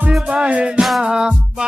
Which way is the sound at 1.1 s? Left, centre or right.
Centre.